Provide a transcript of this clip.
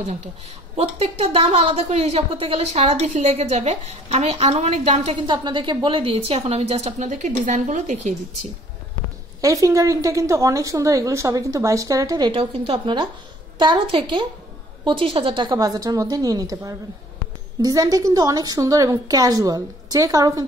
পর্যন্ত। প্রত্যেকটা দাম আলাদা করে হিসাব করতে গেলে সারাদিন লেগে যাবে। আমি আনুমানিক দামটা কিন্তু আপনাদেরকে বলে দিয়েছি, এখন আমি জাস্ট আপনাদেরকে ডিজাইনগুলো দেখিয়ে দিচ্ছি। এই ফিঙ্গারিংটা কিন্তু অনেক সুন্দর, এগুলো সবই কিন্তু 22 ক্যারেটের। এটাও কিন্তু আপনারা 13 থেকে 25,000 টাকা বাজেটের মধ্যে নিয়ে নিতে পারবেন। ডিজাইনটা কিন্তু অনেক সুন্দর এবং ক্যাজুয়াল, যে কারো কিন্তু।